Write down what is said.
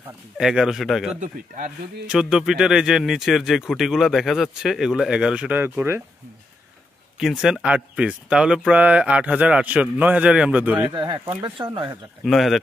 1100 টাকা। 14 ফিট। আর যদি 14 ফিটের এই যে নিচের যে খুঁটিগুলো দেখা যাচ্ছে এগুলো 1100 টাকা করে কিনছেন 8 পিস, তাহলে প্রায় 8800, 9000-ই আমরা ধরি। হ্যাঁ, কনভেন্স 9000 টাকা। 9000।